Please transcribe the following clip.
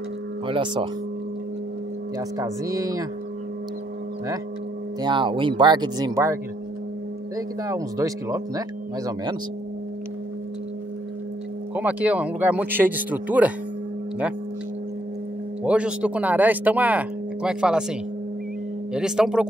Olha só. Tem as casinhas, né? Tem o embarque e desembarque. Tem que dar uns 2 quilômetros, né? Mais ou menos. Como aqui é um lugar muito cheio de estrutura, né? Hoje os tucunarés estão como é que fala assim? Eles estão procurando.